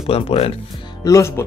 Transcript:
Puedan poner los botones.